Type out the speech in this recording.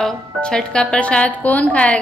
छठ का प्रसाद कौन खाएगा?